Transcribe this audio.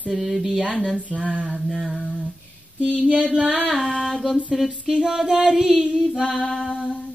Srbija nam slavna, tim je blagom srpski odariva.